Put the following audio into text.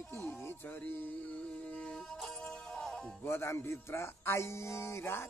कि छोरी गोदामभित्र आइरा।